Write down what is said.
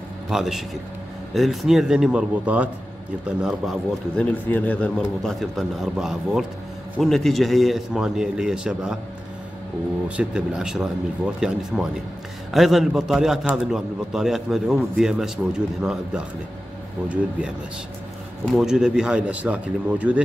بهذا الشكل. الاثنين ذني مربوطات ينطينا 4 فولت، وذني الاثنين أيضا مربوطات ينطينا 4 فولت، والنتيجة هي 8 اللي هي 7.6 من الفولت، يعني 8. أيضا البطاريات، هذا النوع من البطاريات مدعوم BMS، موجود هنا بداخله، موجود BMS، وموجودة بهاي الاسلاك اللي موجودة.